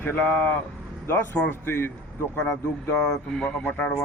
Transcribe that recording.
છેલ્લા 10 વર્ષથી લોકોના દુઃખ દર્દ મટાડવા.